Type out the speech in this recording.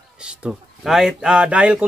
Ito. Kahit dahil kung